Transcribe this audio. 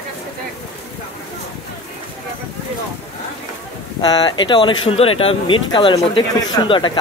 এটা অনেক সুন্দর, এটা মিড কালারের মধ্যে খুব সুন্দর একটা।